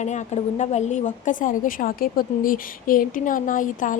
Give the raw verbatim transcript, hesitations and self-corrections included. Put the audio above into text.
అక్కడ ఉన్న వల్లి ఒక్కసారిగా షాక్ అయిపోతుంది. ఏంటి నాన్న ఈ తాళం?